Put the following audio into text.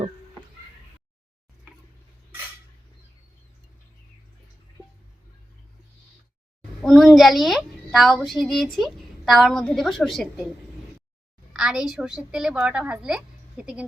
উনুন জ্বালিয়ে তাওয়া বসিয়ে দিয়েছি। তাওয়ার মধ্যে দেবো সর্ষের তেল। আর এই সর্ষের তেলে বড়াটা ভাজলে খেতে কিন্তু